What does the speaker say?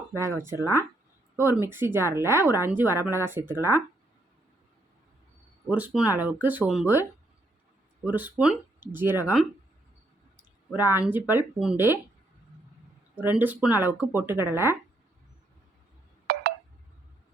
வேக வச்சிடலாம். இப்போ ஒரு மிக்சி ஜாரில் ஒரு 5 வரமிளகாய் சேர்த்துக்கலாம். ஒரு ஸ்பூன் அளவுக்கு சோம்பு, ஒரு ஸ்பூன் ஜீரகம், ஒரு 5 பல் பூண்டு, 2 ஸ்பூன் அளவுக்கு பொட்டுக்கடலை.